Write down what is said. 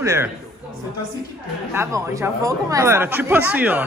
Mulher. Tá bom, já vou começar. Galera, tipo assim, ó.